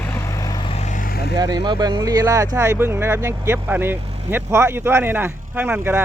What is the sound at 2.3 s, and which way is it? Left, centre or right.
Speech, right.